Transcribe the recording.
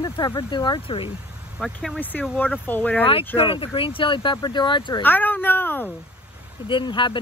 The pepper do archery? Why can't we see a waterfall without a joke? Why couldn't the green chili pepper do archery? I don't know. He didn't have